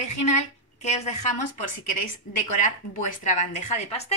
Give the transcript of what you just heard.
Original que os dejamos por si queréis decorar vuestra bandeja de pastel.